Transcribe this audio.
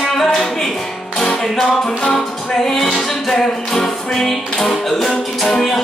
Like me and open up the plans and then you're free. I look into your